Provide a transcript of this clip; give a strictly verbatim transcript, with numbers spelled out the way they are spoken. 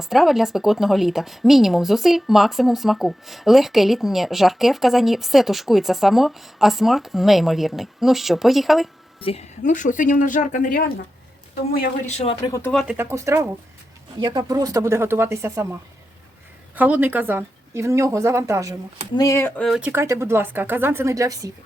Страва для спекотного літа. Мінімум зусиль, максимум смаку. Легке літнє жарке в казані, все тушкується само, а смак неймовірний. Ну що, поїхали? Ну що, сьогодні у нас жарко нереально, тому я вирішила приготувати таку страву, яка просто буде готуватися сама. Холодний казан, і в нього завантажуємо. Не е, тікайте, будь ласка, казан це не для всіх.